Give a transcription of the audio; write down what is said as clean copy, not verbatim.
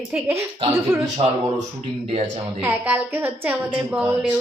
থেকে। কালকে বিশাল বড় শুটিং ডে আছে আমাদের। হ্যাঁ, কালকে হচ্ছে আমাদের বংলেউ।